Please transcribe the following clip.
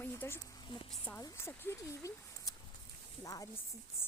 Мені даже написали 10 рівень. Ларісі.